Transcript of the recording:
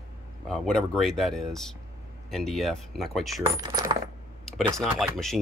Whatever grade that is, NDF, I'm not quite sure. But it's not like machine